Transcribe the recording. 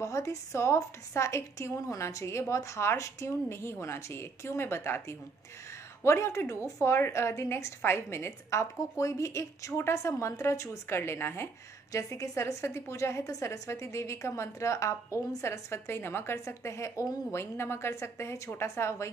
बहुत ही सॉफ्ट सा एक ट्यून होना चाहिए, बहुत हार्श ट्यून नहीं होना चाहिए। क्यों, मैं बताती हूँ। What you have to do for the next 5 minutes, आपको कोई भी एक छोटा सा मंत्र चूज़ कर लेना है। जैसे कि सरस्वती पूजा है तो सरस्वती देवी का मंत्र आप ओम सरस्वती नमः कर सकते हैं, ओम वैं नमः कर सकते हैं, छोटा सा वैं।